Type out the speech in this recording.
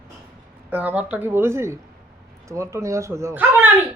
আমারটা কি বলেছি? তোমারটা নিয়ে আসো, যাও। খাবো না আমি।